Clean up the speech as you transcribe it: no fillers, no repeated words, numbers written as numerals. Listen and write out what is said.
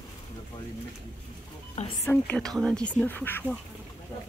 À 5,99 au choix.